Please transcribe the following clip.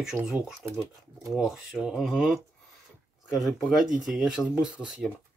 Включил звук, чтобы... Ох, все. Угу. Скажи, погодите, я сейчас быстро съем.